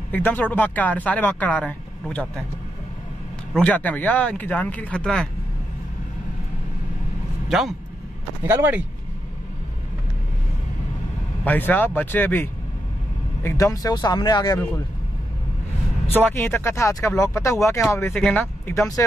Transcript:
एकदम से रोड पर भाग कर आ रहे हैं, सारे भाग कर आ रहे हैं। रुक जाते हैं, रुक जाते हैं भैया, इनकी जान के लिए खतरा है। जाऊँ निकालो गाड़ी। भाई साहब बच्चे अभी एकदम से वो सामने आ गया बिल्कुल। सो बाकी यहीं तक का था आज का ब्लॉग। पता हुआ कि वहाँ बेसिकली ना एकदम से।